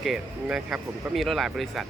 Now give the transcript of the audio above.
เกตนะครับผมก็มีรถหลายบริษัท